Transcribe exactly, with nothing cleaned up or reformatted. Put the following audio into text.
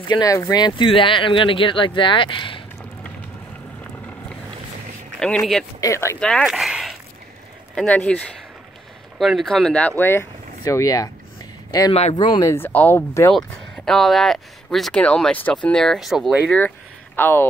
Gonna ran through that, and I'm gonna get it like that. I'm gonna get it like that. And then he's gonna be coming that way. So yeah. And my room is all built and all that. We're just getting all my stuff in there. So later, I'll